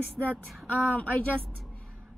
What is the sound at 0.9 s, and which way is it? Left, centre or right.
Speech, left.